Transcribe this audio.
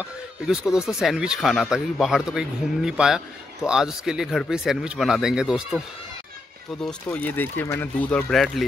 क्योंकि उसको दोस्तों सैंडविच खाना था, क्योंकि बाहर तो कहीं घूम नहीं पाया, तो आज उसके लिए घर पे ही सैंडविच बना देंगे दोस्तों। तो दोस्तों ये देखिए मैंने दूध और ब्रेड लिया।